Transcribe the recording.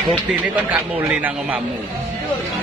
Buktine kon gak mulih nang omahmu.